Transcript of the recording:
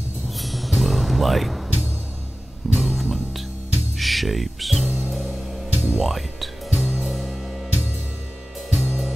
With light movement, shapes white.